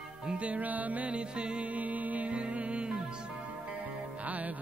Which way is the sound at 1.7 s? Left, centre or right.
Right.